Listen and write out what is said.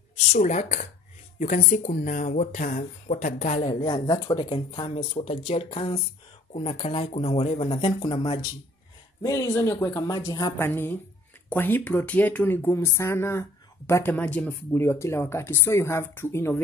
So like you can see kuna water gallery, yeah, that's what I can term as water jerrycans. Kuna kalai, kuna whatever, na then kuna maji. Main reason ya kuweka maji hapa ni kwa hii plot yetu ni gumu sana upate maji yamefunguliwa kila wakati, so you have to innovate.